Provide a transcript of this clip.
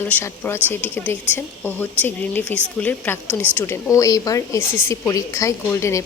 Shirt পরা ছেলেটিকে দেখছেন, ও হচ্ছে গ্রিনলিফ স্কুলের প্রাক্তন স্টুডেন্ট। ও এবার এসএসসি পরীক্ষায় গোল্ডেন এ।